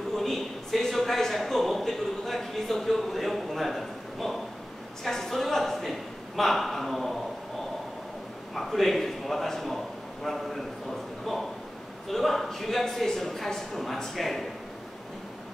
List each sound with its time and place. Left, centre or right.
0.1 s a sound: centre
8.5 s a man's voice: centre
12.1 s a man's voice: centre